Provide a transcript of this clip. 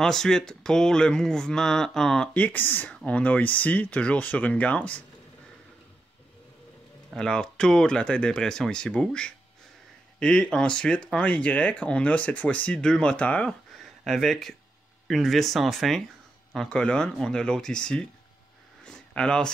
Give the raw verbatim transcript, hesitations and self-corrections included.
Ensuite, pour le mouvement en X, on a ici, toujours sur une ganse. Alors, toute la tête d'impression ici bouge. Et ensuite, en Y, on a cette fois-ci deux moteurs avec une vis sans fin en colonne. On a l'autre ici. Alors,